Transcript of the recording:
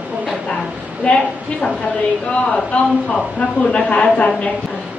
คมต่างๆ และที่สำคัญเลยก็ต้องขอบพระคุณนะคะ อาจารย์แม็กซ์ค่ะ